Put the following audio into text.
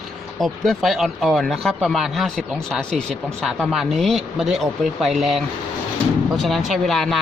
อบด้วยไฟอ่อนๆนะครับ ประมาณ 50 องศา 40 องศาประมาณนี้ ไม่ได้อบด้วยไฟแรง เพราะฉะนั้นใช้เวลานาน